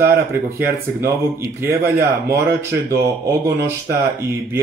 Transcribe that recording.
Preko Herceg Novog i Pljevalja, Morače do Ogonošta i